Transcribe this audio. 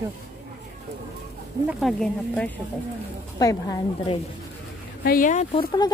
Nakalagay na presyo, guys. 500. Ayan, puro talaga.